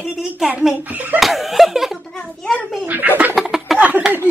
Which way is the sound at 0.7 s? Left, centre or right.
Right.